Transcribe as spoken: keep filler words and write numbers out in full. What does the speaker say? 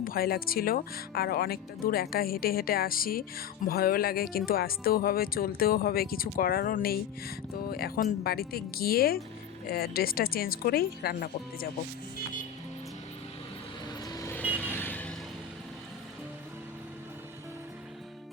ভয় লাগছিল, আর অনেকটা দূর একা হেঁটে হেঁটে আসি, ভয়ও লাগে, কিন্তু আসতেও হবে, চলতেও হবে, কিছু করারও নেই। তো এখন বাড়িতে গিয়ে ড্রেসটা চেঞ্জ করেই রান্না করতে যাব।